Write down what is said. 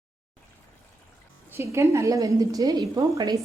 Chicken நல்லா வெந்துட்டு இப்போ கடைசி.